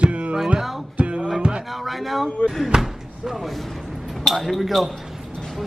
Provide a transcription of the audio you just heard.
Right now? Like right now, right now? All right, here we go.